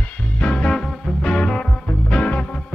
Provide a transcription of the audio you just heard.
(no speech)